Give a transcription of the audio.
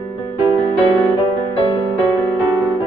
(no speech)